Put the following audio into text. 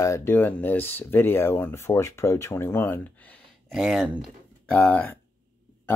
Doing this video on the Force Pro 21, and I